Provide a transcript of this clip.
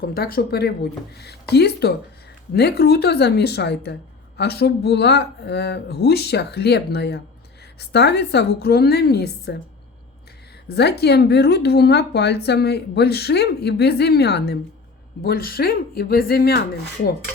Так що переводю. Тісто не круто замішайте, а щоб була гуща хлібна. Ставиться в укромне місце. Затем беру двумя пальцами, большим и безымянным. Большим и безымянным. О.